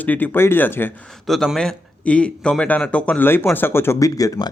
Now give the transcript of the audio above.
પડ્યા છે, તો તમે એ ટોમેટાના ટોકન લઈ પણ શકો છો બીટગેટમાં.